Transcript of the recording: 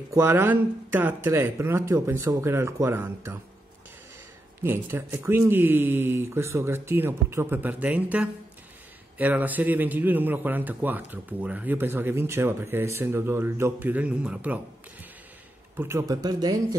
43, per un attimo pensavo che era il 40. Niente, e quindi questo grattino purtroppo è perdente. Era la serie 22 numero 44 pure. Io pensavo che vinceva perché essendo il doppio del numero, però purtroppo è perdente.